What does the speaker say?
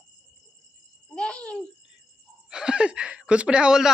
जय हिंद. खुसपडे हवालदार.